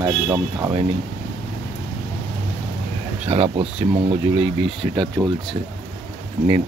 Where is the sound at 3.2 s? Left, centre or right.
Right.